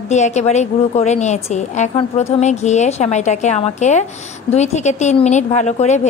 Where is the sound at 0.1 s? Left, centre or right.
Left.